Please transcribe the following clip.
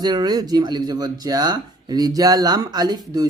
রি, জিম আলিফ জবর জা, রিজা লাম আলিফ দুই।